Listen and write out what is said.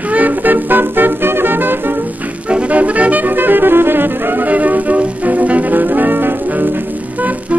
(no speech)